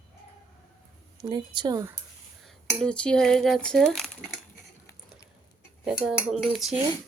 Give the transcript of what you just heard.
দেখছো লুচি হয়ে গেছে, দেখো লুচি।